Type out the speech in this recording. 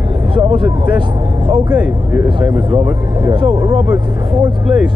So I was at the test. Okay, his name is Robert. Yeah. So Robert, fourth place.